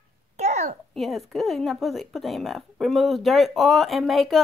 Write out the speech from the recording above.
Go. Yeah, it's good. You're not supposed to put that in your mouth. Removes dirt, oil, and makeup.